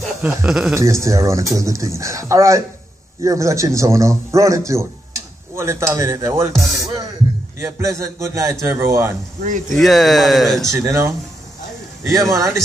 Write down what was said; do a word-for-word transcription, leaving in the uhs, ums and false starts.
Tasty, I run it, was the thing. All right. Here, Mister Chin sound now. Run it, you. Hold it a minute there, hold it a minute there. Yeah, pleasant good night to everyone. Yeah. Emmanuel Chin, you know? Yeah, man, and this